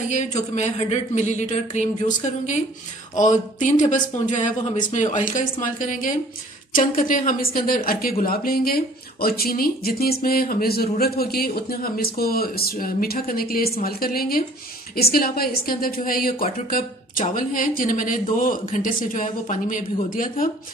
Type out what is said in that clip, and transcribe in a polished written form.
ये जो कि मैं 100 millilitre cream use करूंगी और 3 टेबलस्पून जो है वो हम इसमें ऑयल का इस्तेमाल करेंगे। चंद कतरे हम इसके अंदर अर्के गुलाब लेंगे और चीनी जितनी इसमें हमें ज़रूरत होगी उतने हम इसको मीठा करने के लिए इस्तेमाल कर लेंगे। इसके अलावा इसके अंदर जो है ये 1/4 कप चावल हैं जिन्हें मैंने 2 घंटे से जो है वो पानी में भिगो दिया था।